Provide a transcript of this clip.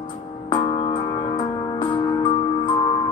(no speech)